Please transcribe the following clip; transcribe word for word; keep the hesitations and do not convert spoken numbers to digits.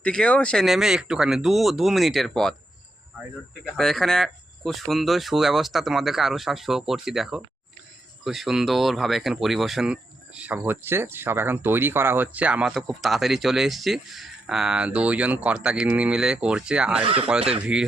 থেকেও সে নেমে একটুখানি দু দু মিনিটের পথ। তো এখানে খুব সুন্দর সুব্যবস্থা, তোমাদেরকে আরও সব শো করছি, দেখো খুব সুন্দরভাবে এখানে পরিবেশন সব হচ্ছে, সব এখন তৈরি করা হচ্ছে। আমরা তো খুব তাড়াতাড়ি চলে এসেছি, দুজন কর্তাগিন্নি মিলে করছে, আর একটু পরে তো ভিড়।